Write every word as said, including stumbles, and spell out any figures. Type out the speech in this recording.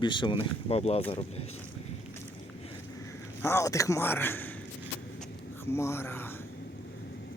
Більше вони бабла заробляють. А от і хмара. Хмара.